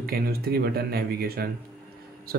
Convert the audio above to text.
You can use three button navigation. So